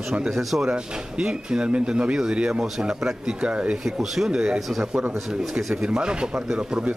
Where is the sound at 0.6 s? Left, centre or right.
Right.